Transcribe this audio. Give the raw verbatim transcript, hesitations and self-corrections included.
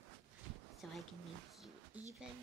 So I can make you even.